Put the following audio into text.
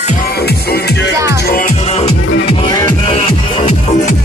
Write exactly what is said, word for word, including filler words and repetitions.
जाओ।